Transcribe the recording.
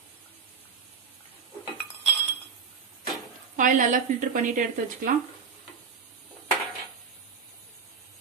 Oil நல்லா filter பண்ணிட்டு எடுத்து வச்சுக்கலாம்.